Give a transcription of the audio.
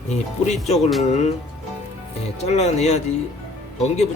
이 뿌리 쪽을 잘라내야지 번개.